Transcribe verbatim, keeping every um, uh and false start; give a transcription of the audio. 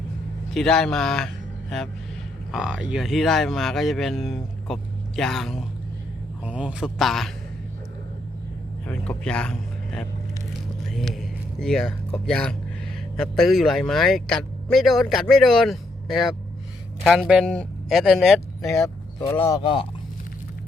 ที่ได้มานะครับ อ่าเหยื่อที่ได้มาก็จะเป็นกบยาง ของซุปตา เป็นกบยางนะครับ นี่เหยื่อกบยาง นะครับตื้ออยู่หลายไม้กัดไม่โดนกัดไม่โดนนะครับ คันเป็น เอส เอ็น เอส นะครับ ตัวล่อก็